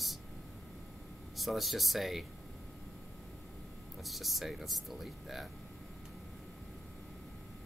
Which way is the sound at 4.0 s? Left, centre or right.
Centre.